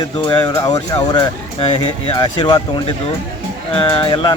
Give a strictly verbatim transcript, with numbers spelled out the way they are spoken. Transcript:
ಅವ್ರ ಅವರ ಆಶೀರ್ವಾದ ತೊಗೊಂಡಿದ್ದು ಎಲ್ಲ.